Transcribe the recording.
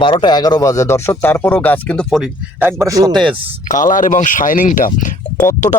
12টা 11 বাজে দর্শক, তারপরও গাছ কিন্তু একবারে সতেজ, কালার এবং শাইনিংটা কতটা।